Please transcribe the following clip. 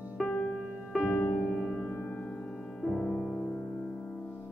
(no speech)